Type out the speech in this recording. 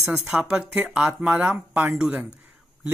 संस्थापक थे आत्माराम पांडुरंग।